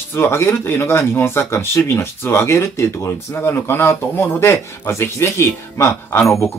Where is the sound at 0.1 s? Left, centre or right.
Left.